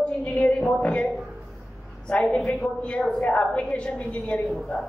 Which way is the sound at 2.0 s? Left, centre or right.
Centre.